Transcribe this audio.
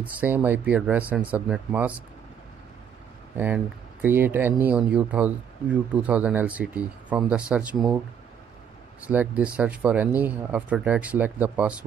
Same IP address and subnet mask, and create any on U2000 LCT. From the search mode, select this search for any. After that, select the password.